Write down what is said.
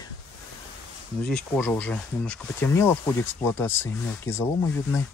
Но здесь кожа уже немножко потемнела в ходе эксплуатации, мелкие заломы видны.